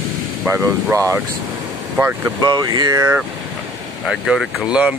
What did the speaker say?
By those rocks. Park the boat here. I go to Colombia.